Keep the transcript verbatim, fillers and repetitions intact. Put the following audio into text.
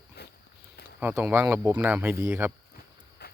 เราต้องวางระบบน้ำให้ดีครับ